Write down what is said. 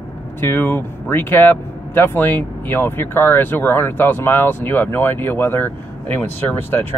To recap, definitely, you know, if your car has over 100,000 miles and you have no idea whether anyone serviced that